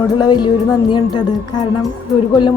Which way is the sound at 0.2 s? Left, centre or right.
Centre.